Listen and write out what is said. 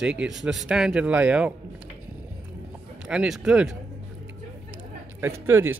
It's the standard layout, and it's good. It's good. It's